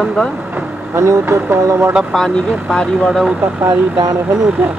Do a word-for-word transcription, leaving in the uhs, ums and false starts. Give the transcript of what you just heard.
नि त। अनि त्यो तलबाट पानी के पारीबाट उता पारी डाँडा छ नि उता।